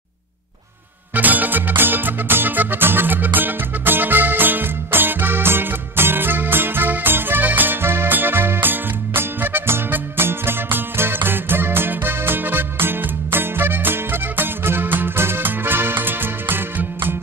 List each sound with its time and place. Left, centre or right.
1.1 s music: right